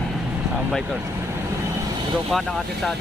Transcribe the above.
Ang bikers. Ito pa ng ating sa.